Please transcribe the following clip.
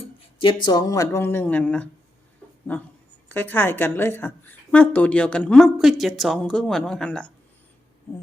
72งวดวังหนึ่งนั่นนะ เนาะคล้ายๆกันเลยค่ะ มาตัวเดียวกันมับคือ72คืองวดวังหันล่ะ